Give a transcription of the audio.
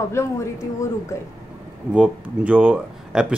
Problem हो रही थी वो रुक गई। वो जो।